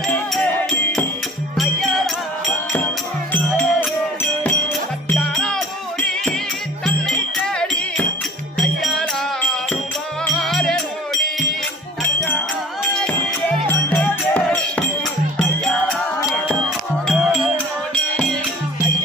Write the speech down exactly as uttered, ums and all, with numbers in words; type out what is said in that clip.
தச்சானாபுரி தன்னை தேடி கையாலானுமாறனோடி.